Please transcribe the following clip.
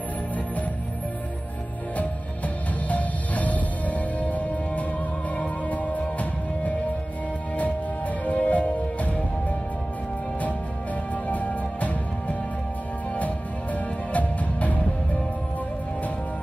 (no speech)